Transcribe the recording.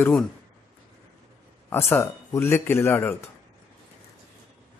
ऋण असा उल्लेख केलेला आढळतो.